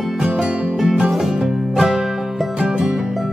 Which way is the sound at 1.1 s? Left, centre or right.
Centre.